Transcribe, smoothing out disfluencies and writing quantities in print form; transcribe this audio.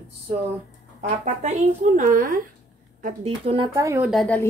So, papatayin ko na. At dito na tayo, dadalhin.